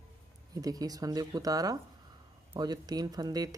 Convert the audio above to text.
ये देखिए इस फंदे को उतारा और जो 3 फंदे थे।